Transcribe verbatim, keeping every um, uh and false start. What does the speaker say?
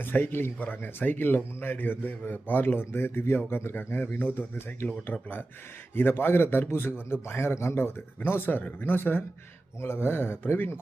Cycling போகிறாங்க. சைக்கிளில் முன்னாடி வந்து பாரில் வந்து திவ்யா உட்காந்துருக்காங்க. வினோத் வந்து சைக்கிள் ஓட்டுறாப்புல. இதை பார்க்குற தர்பூசுக்கு வந்து பயங்கர காண்டாகுது. வினோத் சார், வினோத் சார், உங்களை பிரவீன்.